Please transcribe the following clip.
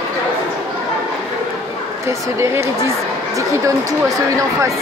Ceux derrière, ils disent, dit qu'ils donnent tout à celui d'en face.